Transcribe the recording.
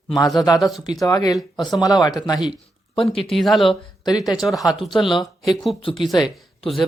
माझा दादा चुकीचा वागेल असं मला वाटत नाही, पण कितीही झालं तरी त्याच्यावर हात उचलणं हे खूप चुकीचं आहे. तुझे.